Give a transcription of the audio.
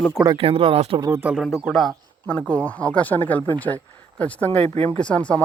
కూడా కేంద్ర రాష్ట్ర ప్రభుత్వాలు రెండు కూడా మనకు అవకాశాన్ని కల్పించాయి. ఖచ్చితంగా ఈ పిఎం కిసాన్.